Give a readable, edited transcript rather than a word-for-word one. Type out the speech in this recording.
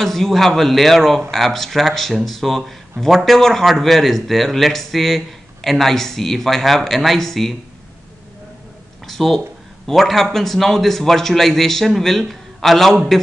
You have a layer of abstraction, so whatever hardware is there, let's say NIC, if I have NIC, so what happens now, this virtualization will allow